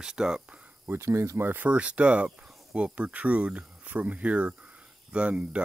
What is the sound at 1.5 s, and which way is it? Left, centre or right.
Speech, right.